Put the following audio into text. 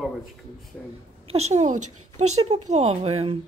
Лавочка, все. А что, лавочка? Пошли поплаваем.